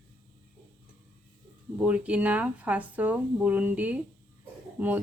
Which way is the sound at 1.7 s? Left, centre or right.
Centre.